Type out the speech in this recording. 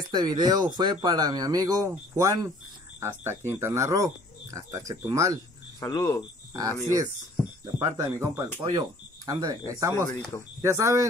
Este video fue para mi amigo Juan, hasta Quintana Roo, hasta Chetumal. Saludos. Así es, de parte de mi compa el Pollo. Ándale, ahí estamos. Ya saben.